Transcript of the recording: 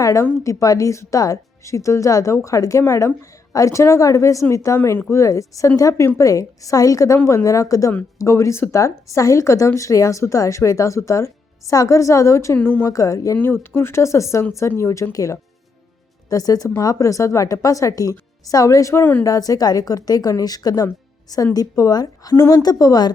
Madam, Deepali Sutar, Sheetal Jadhav, Khadge madam, Archana Gadhave, Smita Menkudale, Sandhya Pimpre, Sahil Kadam, Vandana Kadam, Gauri Sutar, Sahil Kadam, Shreya Sutar, Shweta Sutar, Sagar Jadhav, Chinnu Magar यांनी उत्कृष्ट सत्संगचं नियोजन केलं. तसेच महाप्रसाद वाटपासाठी सावळेश्वर मंडळाचे कार्यकर्ते गणेश कदम, संदीप पवार, हनुमंत पवार.